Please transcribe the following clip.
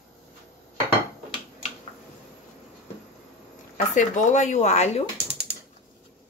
A cebola e o alho.